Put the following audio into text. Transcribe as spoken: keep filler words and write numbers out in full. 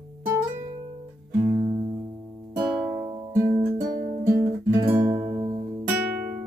(no speech)